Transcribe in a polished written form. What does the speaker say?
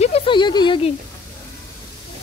여기 있어, 여기, 여기.